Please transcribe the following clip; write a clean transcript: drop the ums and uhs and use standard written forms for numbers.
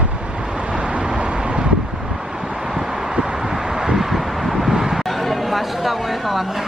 맛있다고 해서 왔는데.